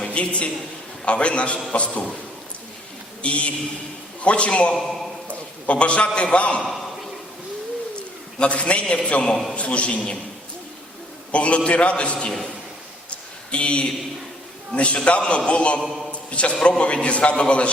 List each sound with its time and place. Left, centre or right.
0.0 s a man's voice: left
3.2 s a man's voice: left
4.8 s a man's voice: centre
5.6 s a man's voice: left
8.4 s a man's voice: left
11.3 s a man's voice: left
13.1 s a sound: left
14.7 s a man's voice: left
16.1 s a sound: left
16.6 s a man's voice: left